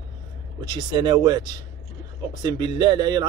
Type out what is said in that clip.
وهادشي سنوات، اقسم بالله العلي.